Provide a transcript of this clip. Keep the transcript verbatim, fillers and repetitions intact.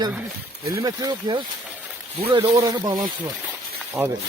Geldi biz elli metre yok ya. Burayla oranın bağlantısı var. Abi.